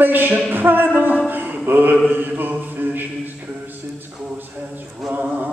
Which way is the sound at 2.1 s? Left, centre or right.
Right.